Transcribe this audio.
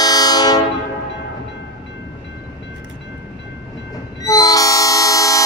(no speech)